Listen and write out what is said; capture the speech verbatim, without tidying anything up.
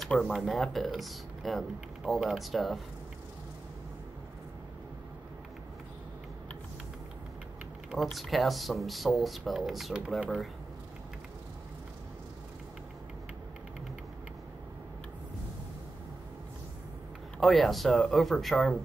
Where my map is and all that stuff. Let's cast some soul spells or whatever. Oh yeah, so Overcharm.